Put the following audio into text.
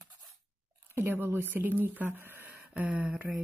Для волосся лінійка.